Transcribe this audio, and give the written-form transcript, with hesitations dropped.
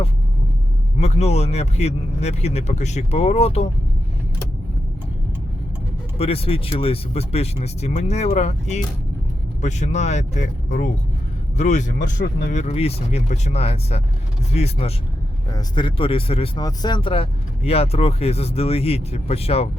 Вмикнули необхідний показчик повороту, пересвідчились в безпечності маневра і починаєте рух. Друзі, маршрут номер 8, він починається, звісно ж, з території сервісного центру. Я трохи заздалегідь почав.